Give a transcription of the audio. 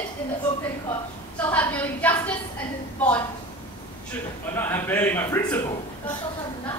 In the open court shall have merely justice and his bond. Should I not have barely my principal? Thou shalt have nothing.